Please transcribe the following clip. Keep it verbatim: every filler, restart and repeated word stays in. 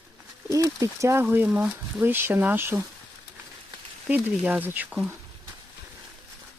І підтягуємо вище нашу підв'язочку.